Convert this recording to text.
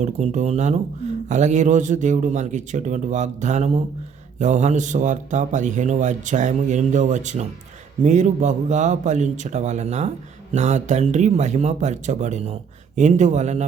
కోరుకుంటూ ఉన్నాను. అలాగే ఈరోజు దేవుడు మనకి ఇచ్చేటువంటి వాగ్దానము యోహాను సువార్త 15వ అధ్యాయము 8వ వచనం, మీరు బహుగా ఫలించుట వలన నా తండ్రి మహిమపరచబడును, ఇందువలన.